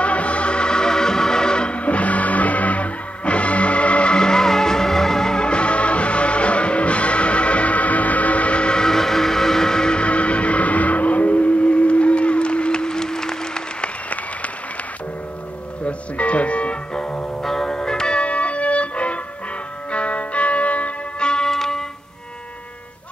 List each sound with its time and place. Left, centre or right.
0.0 s music: left
8.8 s vehicle: centre
10.0 s vehicle: left; by 13.4 s centre
16.2 s music: left
17.4 s music: centre
18.2 s music: left
21.3 s music: centre